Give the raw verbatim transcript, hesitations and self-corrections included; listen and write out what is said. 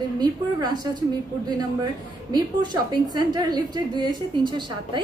মিরপুরের ব্রাঞ্চটা হচ্ছে মিরপুর দুই নম্বর মিরপুর শপিং সেন্টার, লিফটের দুই এসে তিনশো সাতাইশ।